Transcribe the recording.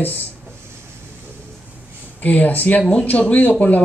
Que hacían mucho ruido con la